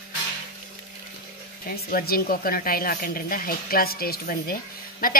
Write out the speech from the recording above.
Friends, Virgin coconut oil ಹಾಕೊಂಡ್ರಿಂದ high class taste ಬಂದಿದೆ. ಮತ್ತು.